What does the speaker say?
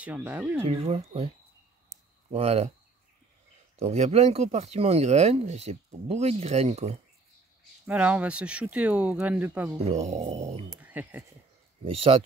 Bah oui. Tu le vois, ouais. Voilà. Donc il y a plein de compartiments de graines, et c'est bourré de graines, quoi. Voilà, on va se shooter aux graines de pavot. Non. Mais ça,